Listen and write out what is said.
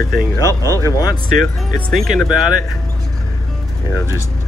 Thing. Oh, it wants to. It's thinking about it. It'll just